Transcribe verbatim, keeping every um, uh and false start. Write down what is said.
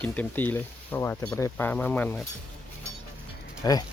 กินเต็มตีเลย เพราะว่าจะไม่ได้ปลามามันครับ เฮ้ย